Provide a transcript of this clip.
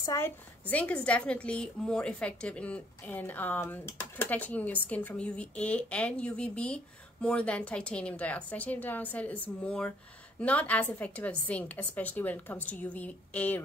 Zinc is definitely more effective in protecting your skin from UVA and UVB more than titanium dioxide. Titanium dioxide is more not as effective as zinc, especially when it comes to UVA.